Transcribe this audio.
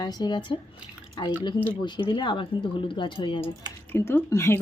এসে গেছে। আর এগুলো কিন্তু বসিয়ে দিলে আবার কিন্তু হলুদ গাছ হয়ে যাবে। কিন্তু।